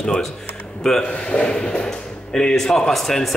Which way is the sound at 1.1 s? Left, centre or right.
Left.